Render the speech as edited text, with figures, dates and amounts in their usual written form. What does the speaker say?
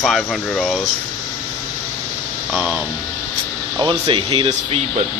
$500. I want to say haters fee, but